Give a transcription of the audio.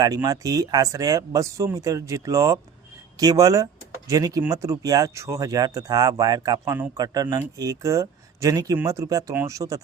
ગાડીમાંથી આશરે 200 મીટર જેટલો કેબલ, જેની કિંમત રૂપિયા 6000 તથા વાયર કાપવાનું કટર નંગ 1, જેની કિંમત રૂપિયા 300 તથા.